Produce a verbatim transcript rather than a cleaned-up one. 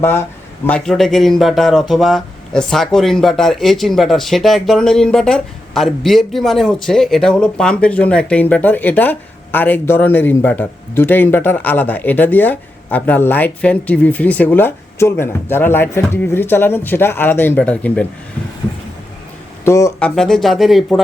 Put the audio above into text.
বা মাইক্রোটেকের ইনভার্টার অথবা সাকোর inverter, H inverter, সেটা এক ধরনের ইনভার্টার। আর বিএফডি মানে হচ্ছে এটা হলো পাম্পের জন্য একটা ইনভার্টার, এটা আরেক ধরনের ইনভার্টার। দুটা ইনভার্টার আলাদা। এটা দিয়ে আপনার light, fan, TV, fridge এগুলা চলবে না। যারা light, fan, TV, fridge চালাবেন সেটা আলাদা ইনভার্টার কিনবেন। তো আপনাদের যাদের এই প্রোডাক্ট।